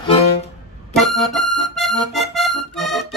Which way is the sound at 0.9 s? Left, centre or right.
Centre.